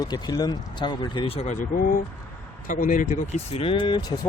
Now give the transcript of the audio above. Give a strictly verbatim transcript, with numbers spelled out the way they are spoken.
이렇게 필름 작업을 해주셔가지고 타고 내릴 때도 기스를 최소.